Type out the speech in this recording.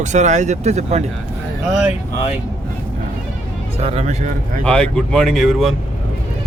ఒకసారి హాయ్ చెప్తే చెప్పండి. Hi. Hi. Sir Ramesh గారు. Hi, good morning everyone.